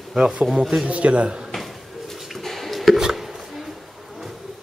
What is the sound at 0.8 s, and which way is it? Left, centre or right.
Speech, right.